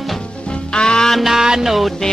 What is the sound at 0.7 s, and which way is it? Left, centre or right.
Music, left.